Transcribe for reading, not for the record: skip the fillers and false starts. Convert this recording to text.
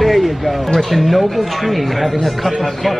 There you go. We're at the Noble Tree having a cup of coffee.